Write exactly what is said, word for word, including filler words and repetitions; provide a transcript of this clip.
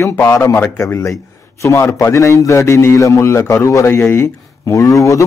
பாட மறக்கவில்லை. சுமார் பதினைந்து அடி நீளமுள்ள கருவறையை முழுவதும்.